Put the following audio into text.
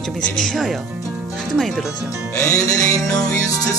좀 있으면 튀어요. 하도 많이 들어서. And it ain't no use to